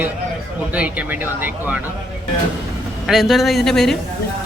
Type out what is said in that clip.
Food കഴിക്കാൻ വേണ്ടി വന്നേക്കുവാണ്. എടാ, എന്തുവായിരുന്നു ഇതിന്റെ പേര്?